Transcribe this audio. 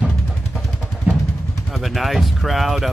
Have a nice crowd up.